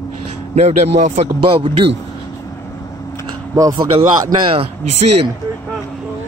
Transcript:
Never that motherfucker bubble do. Motherfucker locked down. You feel me?